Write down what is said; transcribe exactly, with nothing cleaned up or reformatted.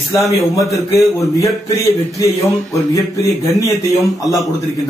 இஸ்லாமிய உம்மத்திற்கு ஒரு மிகப்பெரிய வெற்றியையும் ஒரு மிகப்பெரிய கண்ணியத்தையும் அல்லாஹ் கொடுத்திருக்கின்றான்.